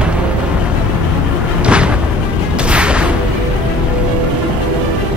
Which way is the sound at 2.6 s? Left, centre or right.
Right.